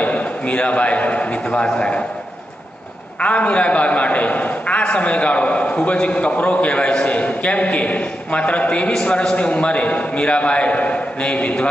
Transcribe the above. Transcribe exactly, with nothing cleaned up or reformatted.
મીરાબાઈ વિધવા થયા. આ મીરાબાઈ માટે આ સમયગાળો ખૂબ જ કપરો કહેવાય છે, કેમ કે માત્ર ત્રેવીસ વર્ષની ઉંમરે મીરાબાઈને વિધવા.